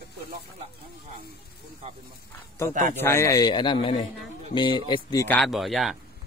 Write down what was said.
เปิดล็อกข้างหลังข้างๆคนขับเป็นบ่ ต้องใช้ไอ้นั่นไหมนี่ มี SD card บ่ย่า